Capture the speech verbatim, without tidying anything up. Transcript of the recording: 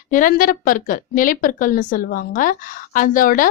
நிரந்தர பற்கள், நிலைப்பற்கள்னு சொல்லுவாங்க. அதோட.